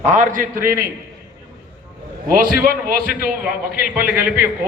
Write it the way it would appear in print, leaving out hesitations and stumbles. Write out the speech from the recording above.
RG 3ని OC 1 OC 2 Vakilpalli కలిపి.